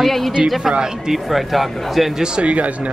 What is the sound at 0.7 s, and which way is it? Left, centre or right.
Speech, centre.